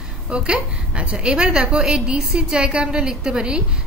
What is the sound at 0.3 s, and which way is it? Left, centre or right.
A woman's voice, right.